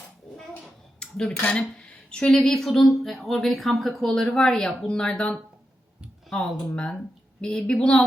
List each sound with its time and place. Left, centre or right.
0.9 s cutlery: centre
1.4 s speech: left
2.4 s speech: centre